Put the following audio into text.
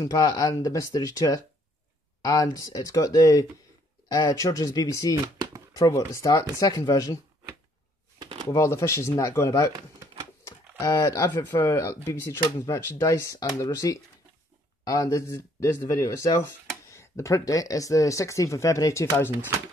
Pat and the Mystery Tour, and it's got the Children's BBC promo at the start, the second version, with all the fishes and that going about. Advert for BBC Children's merchandise and the receipt, and there's the video itself. The print date is the 16th of February 2000.